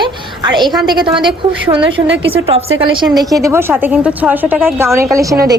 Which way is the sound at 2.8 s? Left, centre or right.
Centre.